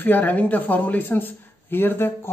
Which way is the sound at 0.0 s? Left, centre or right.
Left.